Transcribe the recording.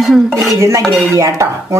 ഇതിലിരുന്ന ഗ്രേവിയാട്ടോ.